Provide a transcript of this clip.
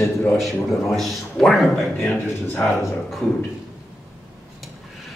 Said that I should, and I swung it back down just as hard as I could.